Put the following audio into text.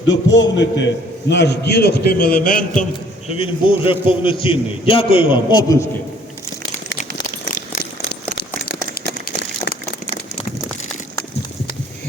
Доповнити наш дідух тим елементом, що він був вже повноцінний. Дякую вам, оплески.